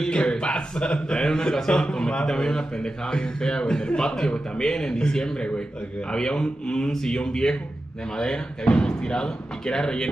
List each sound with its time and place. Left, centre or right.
0.1 s a man's voice: left
8.6 s a man's voice: left